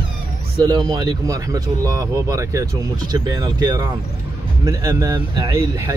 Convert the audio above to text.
السلام عليكم ورحمة الله وبركاته متتبعينا الكرام، من أمام عين الحي.